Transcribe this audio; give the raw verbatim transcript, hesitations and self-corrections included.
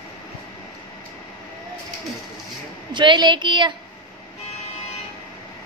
જોئی લે کی آ۔